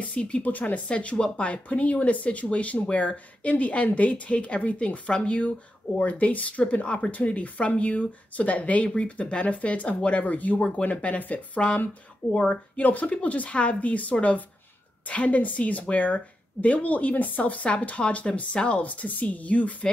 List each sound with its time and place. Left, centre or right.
0.0 s speech: left
0.4 s speech: left
0.8 s speech: left